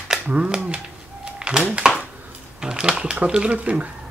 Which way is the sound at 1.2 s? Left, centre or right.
Centre.